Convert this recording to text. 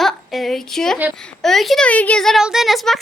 Öykü. Öykü de uyur gezer oldu Enes bak.